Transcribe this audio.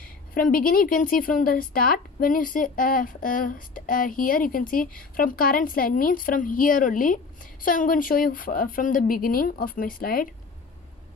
From beginning you can see from the start. When you see here, you can see from current slide, means from here only. So I'm going to show you from the beginning of my slide.